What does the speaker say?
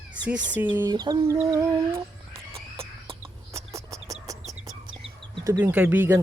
Sisi, hello. Ito yung kaibigan.